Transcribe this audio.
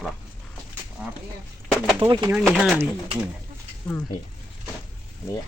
เพราะเมื่อกี้มันมีห้านี่ นี่ นี่อันนี้